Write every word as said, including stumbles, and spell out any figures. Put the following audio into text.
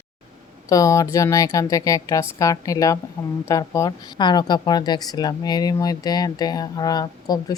তো ওর জন্য এখান থেকে একটা স্কার্ট নিলাম, তারপর আরও কাপড় দেখছিলাম। এরই মধ্যে ওরা খুব।